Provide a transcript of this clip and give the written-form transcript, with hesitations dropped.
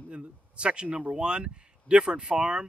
In section number 1, different farm.